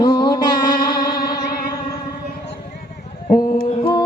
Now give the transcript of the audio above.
সোনা। ও।